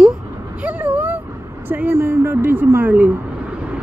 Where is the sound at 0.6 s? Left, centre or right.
Right.